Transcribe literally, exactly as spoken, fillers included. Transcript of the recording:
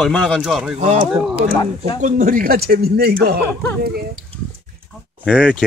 얼마나 간 줄 알아 이거? 아, 복권, 복권놀이가 재밌네 이거. 예.